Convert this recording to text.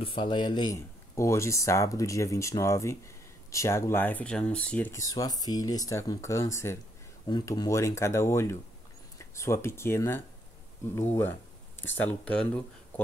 Fala aí, Ale. Hoje, sábado, dia 29, Tiago Leifert anuncia que sua filha está com câncer, um tumor em cada olho. Sua pequena Lua está lutando.